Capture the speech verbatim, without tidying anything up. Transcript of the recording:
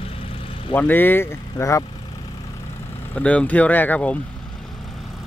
วันนี้นะครับ ประเดิมเที่ยวแรกครับผม